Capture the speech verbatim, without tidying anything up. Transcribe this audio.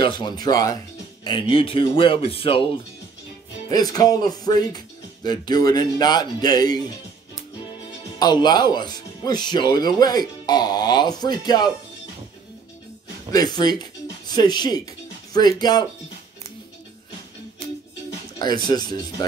Just one try, and you too will be sold. It's called a freak. They're doing it night and day. Allow us, we'll show you the way. Aw, freak out. They freak, say chic, freak out. I got sisters back.